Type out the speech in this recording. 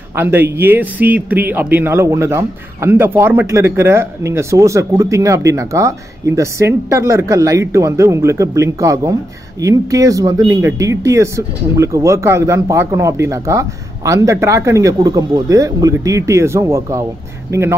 அந்த AC3 அப்படின்னாலும் ஒன்று தான். அந்த ஃபார்மேட்டில் இருக்கிற நீங்கள் சோர்ஸை கொடுத்தீங்க அப்படின்னாக்கா இந்த சென்டரில் இருக்க லைட்டு வந்து உங்களுக்கு பிளிங்க் ஆகும். இன்கேஸ் வந்து நீங்கள் டிடிஎஸ் உங்களுக்கு ஒர்க் ஆகுதான்னு பார்க்கணும் அப்படின்னாக்கா அந்த ட்ராக்கை நீங்கள் கொடுக்கும்போது உங்களுக்கு டிடிஎஸும் ஒர்க் ஆகும். நீங்கள்